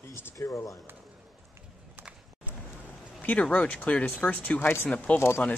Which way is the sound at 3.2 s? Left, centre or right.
Left.